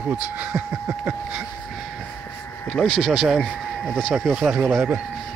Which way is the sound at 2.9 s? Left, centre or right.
Centre.